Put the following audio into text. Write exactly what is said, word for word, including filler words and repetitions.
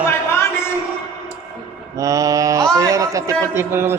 Ah, so yan, nagkatipon-tipon naman.